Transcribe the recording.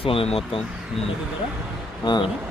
ఉన్నాయి మొత్తం.